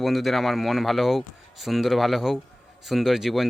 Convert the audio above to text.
বন্ধুদের আমার মন ভালো হোক, সুন্দর ভালো হোক, সুন্দর জীবন।